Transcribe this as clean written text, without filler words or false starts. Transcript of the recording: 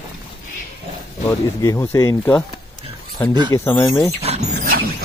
और इस गेहूं से इनका ठंडी के समय में।